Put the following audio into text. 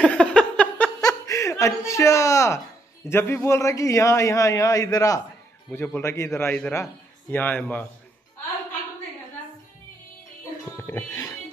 अच्छा, जब भी बोल रहा कि यहाँ यहाँ यहाँ इधर आ, मुझे बोल रहा कि इधर आ इधर आ, यहाँ है माँ।